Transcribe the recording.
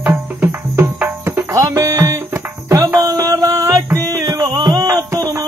আমি কেমন রাখিব তোর।